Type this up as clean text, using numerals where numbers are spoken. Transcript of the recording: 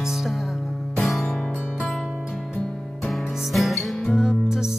Stop. Standing up to.